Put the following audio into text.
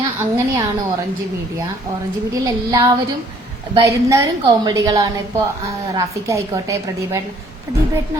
അങ്ങനെയാണ് orange media. Orange മീഡിയയിൽ എല്ലാവരും വരുന്നവരും കോമഡികളാണ്. ഇപ്പോൾ റാഫിക്ക് ആയിക്കോട്ടെ, പ്രദീപേട്ടൻ.